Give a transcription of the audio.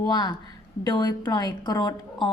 ว โดยปล่อยกรดอ